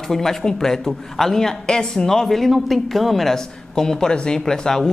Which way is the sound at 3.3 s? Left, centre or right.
Centre.